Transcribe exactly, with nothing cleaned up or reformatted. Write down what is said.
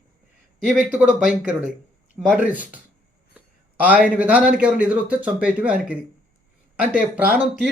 ఈ వ్యక్తి కూడా భయంకరుడే, మర్డరిస్ట్. ఆయన విధానానికి ఎవరైనా ఎదురొస్తే చంపేయటమే ఆయనకి ఇది. అంటే ప్రాణం తీ.